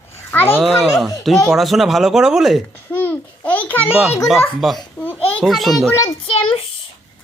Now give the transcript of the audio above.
আর এইখানে তুমি পড়াশোনা ভালো করো বলে? এইখানে এগুলো বাহ, বাহ, বাহ। খুব সুন্দর। এইখানে এগুলো জেমস।